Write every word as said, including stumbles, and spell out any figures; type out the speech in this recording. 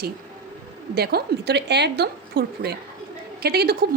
দেখো ভিতরে একদম ফুরফুরে, খেতে কিন্তু খুব।